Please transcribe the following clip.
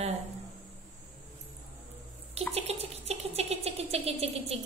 Kichcha Kichcha Kichcha Kichcha Kichcha Kichcha Kichcha Kichcha.